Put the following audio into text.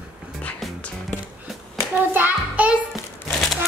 Pirate. No, that is.